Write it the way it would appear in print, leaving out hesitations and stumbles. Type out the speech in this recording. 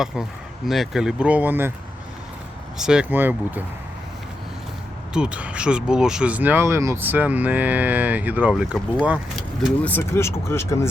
Не каліброване. Все як має бути. Тут щось було, щось зняли, але це не гідравліка була. Дивилися кришку, кришка не